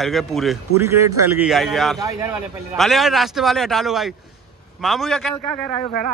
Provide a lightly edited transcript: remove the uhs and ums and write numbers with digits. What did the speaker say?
फैल गए पूरे, पूरी क्रेट फैल गई गाइस यार। इधर वाले पहले। पहले यार रास्ते वाले हटा लो भाई। मामू या क्या क्या कह रहा है? फैला।